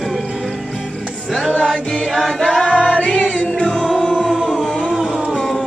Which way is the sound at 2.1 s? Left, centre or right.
Centre.